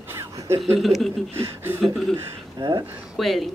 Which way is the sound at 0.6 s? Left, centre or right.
Centre.